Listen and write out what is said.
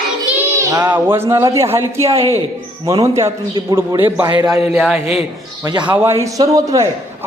हा, वजनाला ती हलकी आहे म्हणून त्यातून ते बुडबुडे बाहेर आलेले आहेत. म्हणजे हवा ही सर्वत्र आहे.